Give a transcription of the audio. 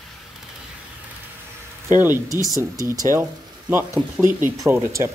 Fairly decent detail, not completely prototypical.